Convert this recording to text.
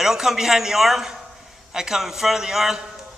I don't come behind the arm, I come in front of the arm.